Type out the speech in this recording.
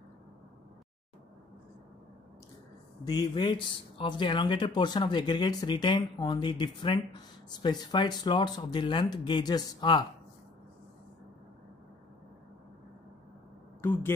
The weights of the elongated portion of the aggregates retained on the different specified slots of the length gauges are 2.